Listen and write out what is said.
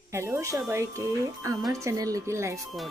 Hello সবাইকে, আমার channel little life.